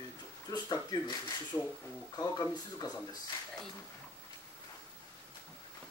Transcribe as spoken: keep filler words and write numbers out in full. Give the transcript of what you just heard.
女子卓球部主将、川上静香さんです。はい。